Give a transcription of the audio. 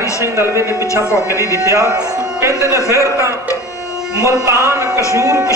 سنگھ نلوے نے پچھا بھک نہیں لکھیا۔ کہندے نیں فیر تاں ملتان، قصور۔